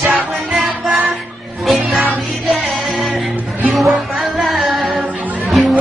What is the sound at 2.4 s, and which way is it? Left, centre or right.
Music, centre.